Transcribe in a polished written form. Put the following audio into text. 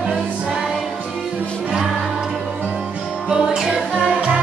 Zijn uw naam, voor je.